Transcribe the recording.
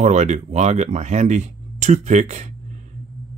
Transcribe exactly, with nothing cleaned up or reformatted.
What do I do? Well, I got my handy toothpick.